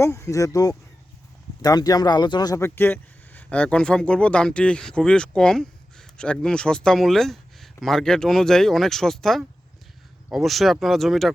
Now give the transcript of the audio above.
যেহেতু দামটি আমরা আলোচনা সাপেক্ষে কনফার্ম করব। দামটি খুবই কম, একদম সস্তা মূল্যে, মার্কেট অনুযায়ী অনেক সস্তা। অবশ্যই আপনারা জমিটা।